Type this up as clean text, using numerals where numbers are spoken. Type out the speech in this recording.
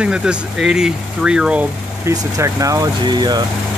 That this 83-year-old piece of technology